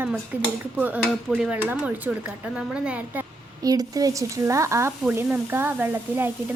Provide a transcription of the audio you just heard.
നമുക്ക് ഇതിലേക്ക് പുളിവെള്ളം ഒഴിച്ചു കൊടുക്കാം കേട്ടോ. നമ്മൾ നേരത്തെ എടുത്ത് വെച്ചിട്ടുള്ള ആ പുളി നമുക്ക് ആ വെള്ളത്തിലാക്കിയിട്ട്.